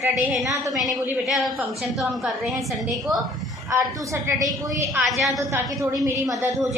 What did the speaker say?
Saturday है ना, तो मैंने बोली बेटा फंक्शन तो हम कर रहे हैं संडे को और तू सैटरडे को ही आ जा तो ताकि थोड़ी मेरी मदद हो जाए।